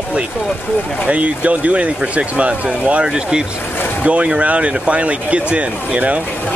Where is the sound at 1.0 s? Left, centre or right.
Right.